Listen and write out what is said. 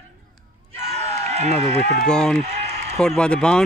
Another wicket gone, caught by the boundary.